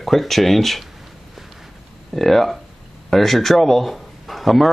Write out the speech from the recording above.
Quick change. Yeah, there's your trouble.